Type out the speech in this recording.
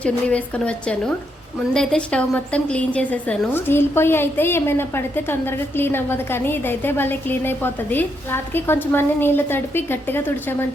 చున్నీ వేసుకుని వచ్చాను. ముందైతే స్టవ్ మొత్తం క్లీన్ చేసేసాను. స్టీల్ పొయ్యి అయితే ఏమైనా పడితే తొందరగా క్లీన్ అవ్వదు, కానీ ఇదైతే భలే క్లీన్ అయిపోతుంది. క్లాత్ కి కొంచెం అన్ని నీళ్లు తడిపి గట్టిగా తుడిచామని.